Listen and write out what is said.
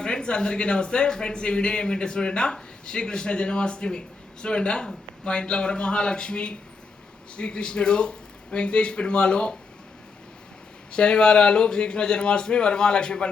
Friends అందరికీ నమస్తే. Friends, ఈ వీడియో ఏమిటో చూడండి, శ్రీకృష్ణ జన్మాష్టమి చూడండి. మా ఇంట్లో వరమహాలక్ష్మి, శ్రీకృష్ణుడు, వెంకటేష్ పెరుమాలు, శనివారాలు శ్రీకృష్ణ జన్మాష్టమి, వరమహాలక్ష్మి.